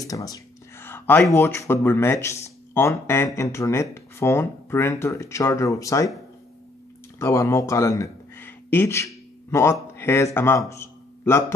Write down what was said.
مثلا. I watch football matches on an internet, phone, printer, charger, website. طبعا موقع على النت. Each نقط has a mouse, laptop.